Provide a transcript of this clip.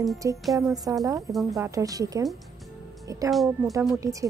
টিক্কা মশালা এবং butter chicken, এটাও মোটামুটি ছিল।